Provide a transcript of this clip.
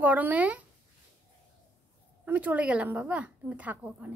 গরমে আমি চলে গেলাম বাবা, তুমি থাকো ওখানে।